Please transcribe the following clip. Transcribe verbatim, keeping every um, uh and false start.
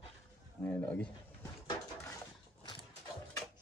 Ni elok lagi.